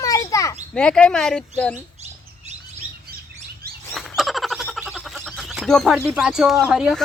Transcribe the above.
મારતા. મેં કઈ માર્યું તન? જો ફરતી પાછો હરિયો.